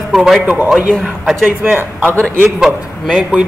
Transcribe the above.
Provide होगा। और ये अच्छा, इसमें अगर एक वक्त में कोई